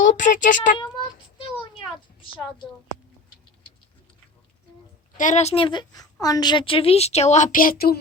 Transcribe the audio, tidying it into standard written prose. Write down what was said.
Przecież tak Mają od tyłu, nie od przodu. Teraz nie. On rzeczywiście łapie tu.